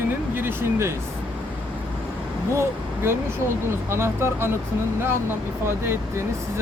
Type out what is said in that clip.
Girişindeyiz. Bu görmüş olduğunuz anahtar anıtının ne anlam ifade ettiğini size